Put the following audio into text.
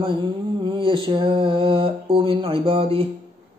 من يشاء من عباده.